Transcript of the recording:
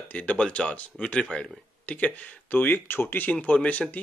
है, double charge vitrified में, ठीक है। तो ये एक छोटी सी इंफॉर्मेशन थी।